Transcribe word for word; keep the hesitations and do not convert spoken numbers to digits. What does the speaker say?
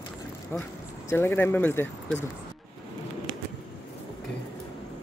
हाँ, चलने के टाइम पे मिलते हैं, let's go. Okay.